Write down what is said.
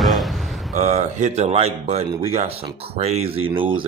Hit the like button. We got some crazy news.